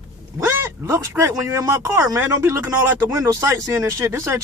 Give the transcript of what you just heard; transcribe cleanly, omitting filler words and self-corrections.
What? Look straight when you're in my car, man. Don't be looking all out the window sightseeing and shit. This ain't